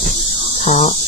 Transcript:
好。